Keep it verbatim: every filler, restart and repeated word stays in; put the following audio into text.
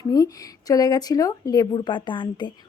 চলে গেছিলো লেবুর পাতা আনতে।